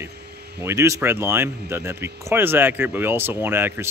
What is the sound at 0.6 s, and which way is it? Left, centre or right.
Speech, centre.